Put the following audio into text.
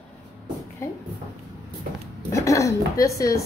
Okay. This is